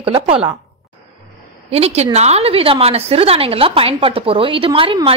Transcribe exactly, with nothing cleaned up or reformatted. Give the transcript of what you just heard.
போலாம். இன்னைக்கு நாலு விதமான சிறுதானியங்கள் தான் பயன்படுத்த போறோம். இது மாதிரி.